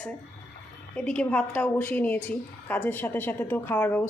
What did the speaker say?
এদিকে ভাতটাও বসিয়ে নিয়েছি, কাজের সাথে সাথে তো খাওয়ার ব্যবস্থা।